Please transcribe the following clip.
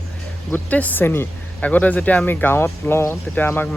গোটেই চেনি। আগতে যেতিয়া আমি গাঁৱত লওঁ, তেতিয়া আমাক।